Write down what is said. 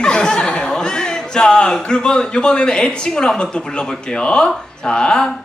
자, 그러면 이번에는 애칭으로 한번 또 불러볼게요. 자.